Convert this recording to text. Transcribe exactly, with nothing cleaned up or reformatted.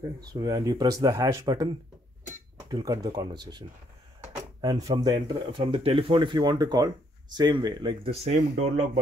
Okay, so and you press the hash button, it will cut the conversation. And from the enter from the telephone, if you want to call, same way, like the same door lock.